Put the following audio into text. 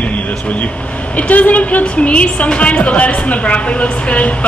Any of this, would you? It doesn't appeal to me. Sometimes the lettuce and the broccoli looks good,